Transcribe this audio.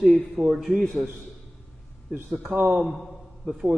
For Jesus is the calm before